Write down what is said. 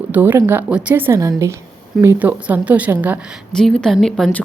దూరంగా వచ్చేసానండి. మీతో సంతోషంగా జీవితాన్ని పంచు.